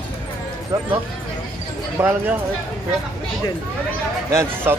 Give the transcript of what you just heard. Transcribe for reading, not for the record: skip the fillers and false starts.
Sarap, no? Ang pangalan niya? Kuya? Fidel. Ayan, South.